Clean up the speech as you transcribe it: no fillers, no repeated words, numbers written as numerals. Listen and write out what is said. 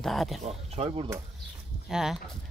Adem. Bak çay burada. He.